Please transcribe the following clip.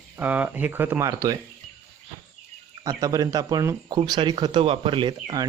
हे खत मारतोय. आत्तापर्यंत आपण खूप सारी खतं वापरलेत आणि.